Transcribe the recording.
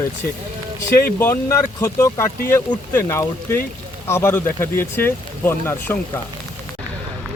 হয়েছে। সেই বন্যার ক্ষত কাটিয়ে উঠতে না উঠতেই আবারও দেখা দিয়েছে বন্যার শঙ্কা।